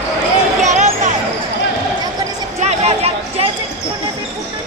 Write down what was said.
Ya con ese punto.